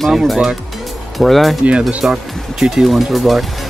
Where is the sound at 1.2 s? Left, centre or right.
Centre.